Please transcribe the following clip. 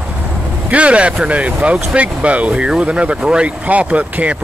Good afternoon, folks. Big Bo here with another great pop-up camper.